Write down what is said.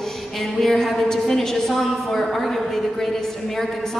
And we are having to finish a song for arguably the greatest American song.